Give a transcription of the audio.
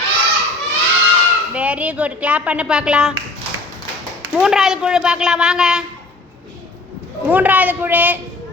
Very good, clap பண்ண பார்க்கலாம். மூன்றாவது குழு பார்க்கலாம் வாங்க. மூன்றாவது குழு.